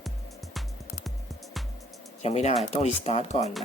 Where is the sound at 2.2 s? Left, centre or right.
Centre.